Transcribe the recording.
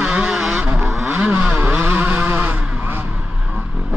(no speech)